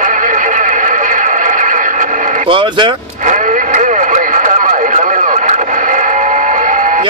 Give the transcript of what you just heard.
What was that? Very clear, please. Stand by. Let me look.